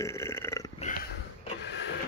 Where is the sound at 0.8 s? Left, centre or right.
Left.